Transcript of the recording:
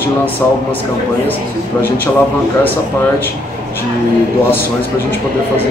De lançar algumas campanhas para a gente alavancar essa parte de doações para a gente poder fazer.